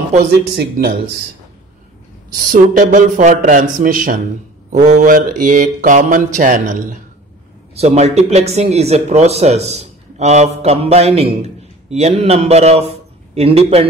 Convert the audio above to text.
Composite signals suitable for transmission over a common channel. So multiplexing is a process of combining n number of independent.